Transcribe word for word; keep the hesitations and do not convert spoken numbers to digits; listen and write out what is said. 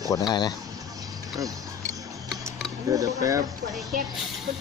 ขวดง่ายนะ ครับ เดี๋ยวเดี๋ยวแป๊บ ขวดไอ้แก๊ก